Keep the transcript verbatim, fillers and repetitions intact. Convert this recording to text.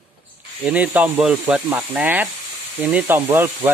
Ini tombol buat magnet, ini tombol buat.